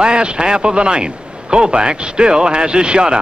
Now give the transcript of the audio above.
Last half of the ninth, Koufax still has his shutout.